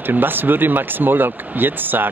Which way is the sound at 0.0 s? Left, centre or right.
Right.